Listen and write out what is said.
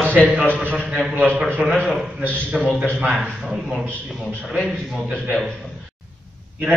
Centre de les persones, que tenim cura de les persones, necessita moltes mans, no? I molts cervells i moltes veus. No? I